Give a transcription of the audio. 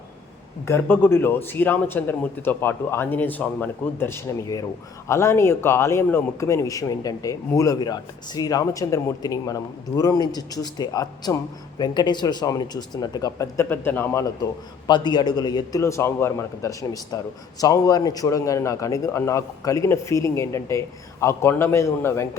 గర్భగుడిలో శ్రీరామచంద్రమూర్తితో పాటు ఆంజనేయ స్వామి మనకు దర్శనమియ్యారు. అలానే ఈ యొక్క ఆలయంలో ముఖ్యమైన విషయం ఏంటంటే మూల విరాట్ శ్రీరామచంద్రమూర్తిని మనం దూరం నుంచి చూస్తే అచ్చం వెంకటేశ్వర స్వామిని చూస్తున్నట్టుగా పెద్ద పెద్ద నామాలతో 10 అడుగుల ఎత్తులో స్వామివారు మనకు దర్శనమిస్తారు. స్వామివారిని చూడంగానే నాకు కలిగిన ఫీలింగ్ ఏంటంటే ఆ కొండ మీద ఉన్న.